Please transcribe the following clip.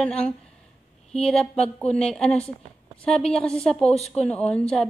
Ang hirap mag-connect. Ano, sabi niya kasi sa post ko noon, sabi